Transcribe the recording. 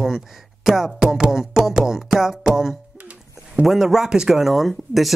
Ka bom bom bom bom ka bom. When the rap is going on, this